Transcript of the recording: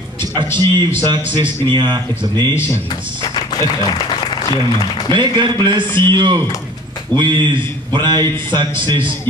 To achieve success in your examinations. Chairman, may God bless you with bright success.